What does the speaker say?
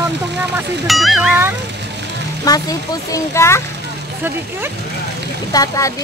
Untungnya masih deg-degan. Masih pusingkah? Sedikit. Kita tadi.